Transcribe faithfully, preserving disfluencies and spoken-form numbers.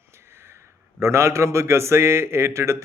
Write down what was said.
Donald Trump ഗസയെ ഏറ്റെടുത്ത്.